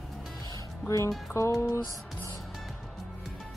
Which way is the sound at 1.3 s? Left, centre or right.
Left.